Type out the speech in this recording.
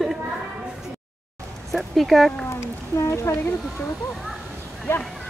What's up, Peacock? Can I try to get a picture with it? Yeah.